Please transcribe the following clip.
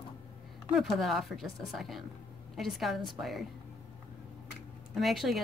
I'm going to put that off for just a second. I just got inspired. I'm actually going